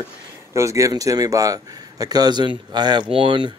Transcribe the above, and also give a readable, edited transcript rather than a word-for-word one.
It was given to me by a cousin. I have one.